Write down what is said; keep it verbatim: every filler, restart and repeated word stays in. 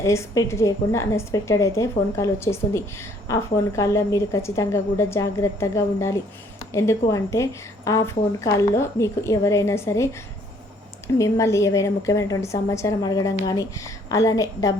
Expect చేయకుండా unexpected అయితే phone call వచ్చేస్తుంది. ఆ ఫోన్ కాల్లో మీరు ఖచ్చితంగా కూడా జాగ్రత్తగా ఉండాలి. ఎందుకు అంటే ఆ ఫోన్ కాల్లో మీకు ఎవరైనా సరే మిమ్మల్ని ఏవైనా ముఖ్యమైనటువంటి సమాచారం అడగడం కానీ, అలానే డబ్బు.